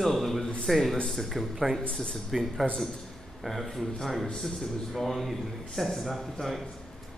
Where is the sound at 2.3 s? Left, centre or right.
Centre.